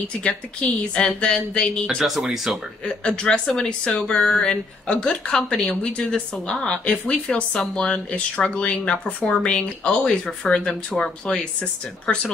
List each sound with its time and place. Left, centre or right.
0.2 s speech: centre
2.0 s speech: centre
2.8 s speech: centre